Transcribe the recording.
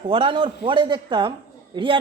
করানোর পরে দেখতাম রিয়ার।